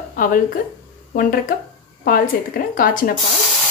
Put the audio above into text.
அவளுக்கு 1.5 கப் பால் சேர்த்துக்கிறேன், காய்ச்சின பால்.